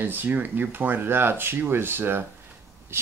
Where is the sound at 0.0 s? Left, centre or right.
Right.